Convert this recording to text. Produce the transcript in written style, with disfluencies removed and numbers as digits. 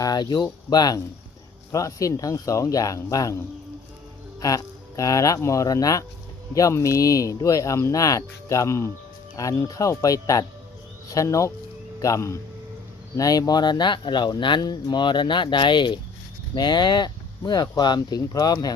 ายุบ้าง เพราะสิ้นทั้งสองอย่างบ้าง อกาลมรณะย่อมมีด้วยอำนาจกรรมอันเข้าไปตัดชนกกรรม ในมรณะเหล่านั้นมรณะใด แม้เมื่อความถึงพร้อมแห่ง